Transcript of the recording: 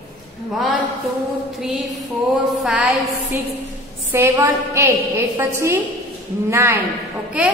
1, 2, 3, 4, 5, 6, 7, 8. 8 પછી 9. ઓકે.